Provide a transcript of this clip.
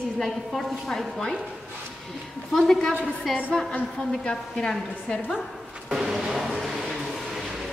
Is like a fortified wine. Fond de Cave Reserva and Fond de Cave Gran Reserva.